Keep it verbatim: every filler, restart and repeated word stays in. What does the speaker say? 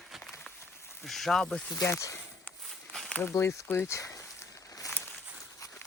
Жаби сидять, виблискують.